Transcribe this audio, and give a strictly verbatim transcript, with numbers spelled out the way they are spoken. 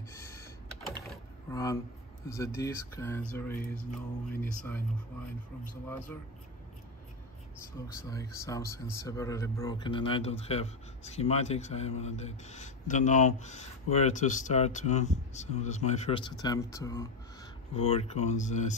Run the disk and there is no any sign of line from the laser. It looks like something severely broken, and I don't have schematics. I don't know where to start to. So this is my first attempt to work on the